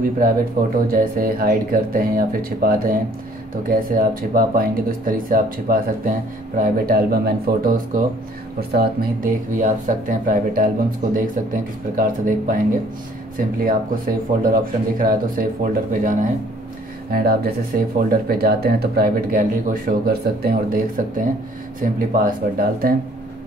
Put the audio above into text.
भी private photo जैसे hide करते हैं या फिर छिपाते हैं तो कैसे आप छिपा पाएंगे, तो इस तरीके से आप छिपा सकते हैं private album and photos को। और साथ में ही देख भी आप सकते हैं, प्राइवेट एल्बम्स को देख सकते हैं किस प्रकार से देख पाएंगे। सिंपली आपको save folder option दिख रहा है तो सेव फोल्डर पे जाना है एंड आप जैसे सेव फोल्डर पे जाते हैं तो प्राइवेट गैलरी को शो कर सकते हैं और देख सकते हैं। सिंपली पासवर्ड डालते हैं।